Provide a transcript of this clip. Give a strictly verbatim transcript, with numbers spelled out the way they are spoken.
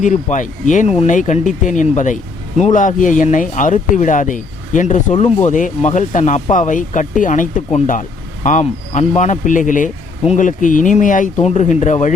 அறிந்திருப்பாய் ஏன் உன்னை கண்டித்தேன் என்பதை. நூலாகிய என்னை அறுத்து விடாதே என்று சொல்லும்போதே மகள் தன் அப்பாவை கட்டி அணைத்து கொண்டாள். ஆம், அன்பான பிள்ளைகளே, உங்களுக்கு இனிமையாய் தோன்றுகின்ற வழி.